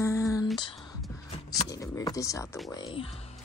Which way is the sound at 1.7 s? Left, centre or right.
Centre.